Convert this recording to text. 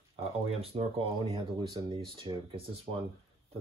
OEM snorkel, I only had to loosen these two because this one